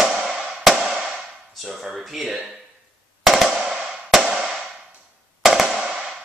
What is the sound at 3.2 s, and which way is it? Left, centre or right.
Music, centre.